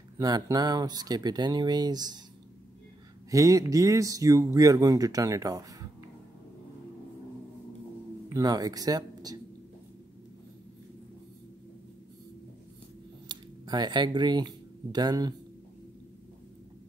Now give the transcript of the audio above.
Not now, skip it anyways. We are going to turn it off. Now accept. I agree, done.